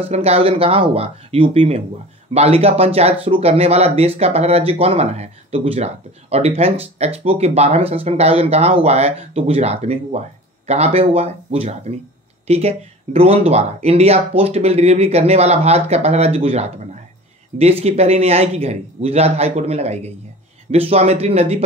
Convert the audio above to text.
संस्करण का आयोजन कहाँ हुआ? यूपी में हुआ। बालिका पंचायत शुरू करने वाला देश का पहला राज्य कौन बना है? तो गुजरात। और डिफेंस एक्सपो के 12वें संस्करण का आयोजन कहाँ हुआ है? तो गुजरात में हुआ है। कहाँ पे हुआ है? गुजरात में। ठीक है। ड्रोन द्वारा India post mail delivery करने वाला भारत का पहला राज्य गुजरात बना है। देश की पहली न्याय की घड़ी गुजरात हाईकोर्ट में लगाई गई है। विश्वामित्री नदी।